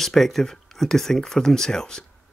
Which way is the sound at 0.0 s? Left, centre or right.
Centre.